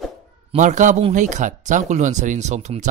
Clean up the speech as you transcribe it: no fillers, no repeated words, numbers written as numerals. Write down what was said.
Marka bung 11 cang 27 in 30.